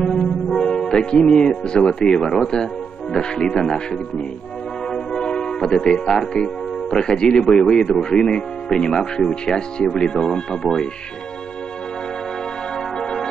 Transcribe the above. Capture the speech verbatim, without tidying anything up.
Такими золотые ворота дошли до наших дней. Под этой аркой проходили боевые дружины, принимавшие участие в Ледовом побоище.